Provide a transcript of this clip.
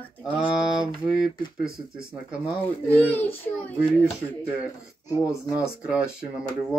А ви підписуйтесь на канал і вирішуйте, хто з нас краще намалював.